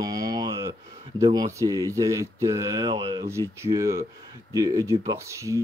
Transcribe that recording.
devant ses électeurs, vous étiez des par-ci,